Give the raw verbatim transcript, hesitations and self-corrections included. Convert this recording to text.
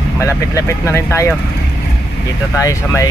Malapit-lapit na rin tayo. Dito tayo sa may